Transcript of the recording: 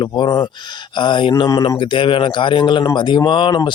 போகிறோம். இன்னும் நமக்கு தேவையான காரியங்களை நம்ம அதிகமாக நம்ம.